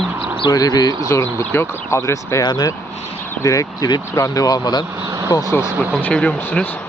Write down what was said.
Böyle bir zorunluluk yok. Adres beyanı direkt gidip randevu almadan konsoloslukla konuşabiliyor musunuz?